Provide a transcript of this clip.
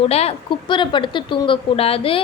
கூட குப்புறப்படுத்து தூங்கக்கூடாது.